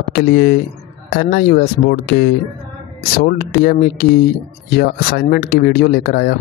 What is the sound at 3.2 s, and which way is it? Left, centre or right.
Speech, left.